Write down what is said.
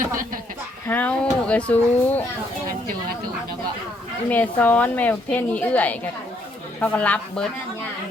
เฮาเอ้ยสู้ อันจูอันจูนะบ่ อีเมซ้อนแม่บักเทนนี่เอื้อยก็เขาก็รับเบิด